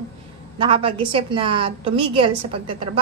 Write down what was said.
Nakapag-isip na tumigil sa pagtatrabaho.